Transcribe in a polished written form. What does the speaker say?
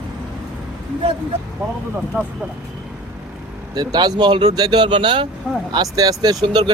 Taj Mahal root যাইতে পারবে না, আস্তে আস্তে সুন্দর করে।